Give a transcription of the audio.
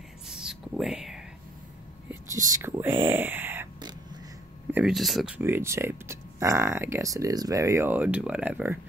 It's square. It's just square. Maybe it just looks weird shaped. I guess it is very odd, whatever.